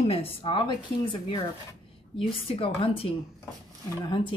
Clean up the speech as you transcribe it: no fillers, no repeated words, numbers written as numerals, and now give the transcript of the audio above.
All the kings of Europe used to go hunting, and the hunting.